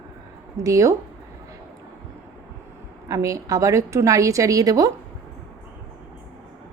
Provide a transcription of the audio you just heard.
দিয়েও আমি আবারও একটু নাড়িয়ে চাড়িয়ে দেবো।